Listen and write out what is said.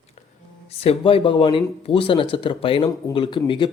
செவ்வாய் பகவானின் பூச நட்சத்திர பயணம் உங்களுக்கு மிக